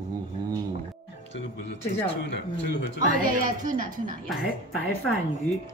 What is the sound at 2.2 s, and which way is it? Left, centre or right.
Speech, left.